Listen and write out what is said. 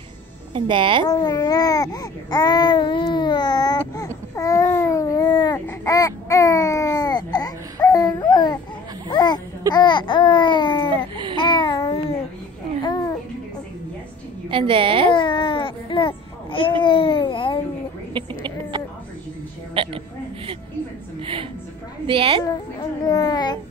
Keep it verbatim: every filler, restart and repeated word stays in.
And then? And then? The end?